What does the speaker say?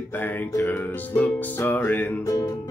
Bankers' looks are in.